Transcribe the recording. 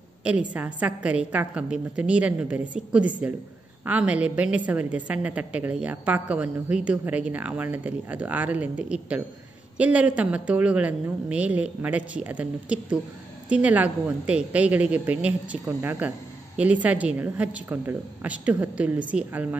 ELISA ಸಕ್ಕರೆ, ಕಾಕಂಬಿ ಮತ್ತು ನೀರನ್ನು ಬೆರೆಸಿ ಕುದಿಸಿದಳು. ಆಮೇಲೆ ಬೆಣ್ಣೆ ಸವರಿದ ಸಣ್ಣ ತಟ್ಟೆಗಳಿಗೆ ಆ ಪಾಕವನ್ನು ಹುಯ್ದು ಹೊರಗಿನ ಆವರಣದಲ್ಲಿ ಅದು ಆರಲೆಂದು ಇಟ್ಟಳು. ಎಲ್ಲರೂ ತಮ್ಮ ತೋಳುಗಳನ್ನು ಮೇಲೆ ಮಡಚಿ ಅದನ್ನು ಕಿತ್ತು ತಿನ್ನಲಾಗುವಂತೆ ಕೈಗಳಿಗೆ ಬೆಣ್ಣೆ ಹಚ್ಚಿಕೊಂಡಾಗ ಎಲಿಸಾ ಜೇನಳು ಹಚ್ಚಿಕೊಂಡಳು. ಅಷ್ಟು ಹೊತ್ತು ಲುಸಿ ಅಲ್ಮಾ.